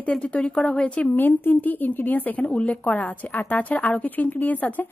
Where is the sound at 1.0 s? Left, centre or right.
Left.